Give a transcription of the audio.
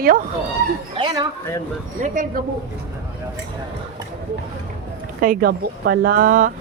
Ayan o. Ayan ba? Little Gabu. Kay Gabo pala.